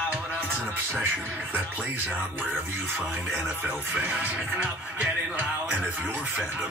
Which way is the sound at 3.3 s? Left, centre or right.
Right.